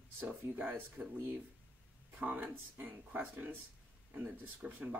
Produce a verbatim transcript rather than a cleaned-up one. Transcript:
So if you guys could leave comments and questions in the description box.